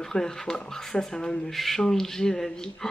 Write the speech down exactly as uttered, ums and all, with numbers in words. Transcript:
La première fois, alors ça, ça va me changer la vie.